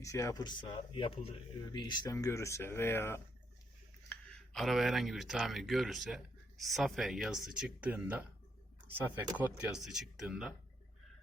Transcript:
Şey yapırsa, yapılır bir işlem görürse veya araba herhangi bir tamir görürse safe yazısı çıktığında, safe kod yazısı çıktığında.